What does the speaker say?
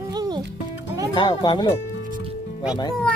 ข้าวก่อนไหมลูก ว่าไหม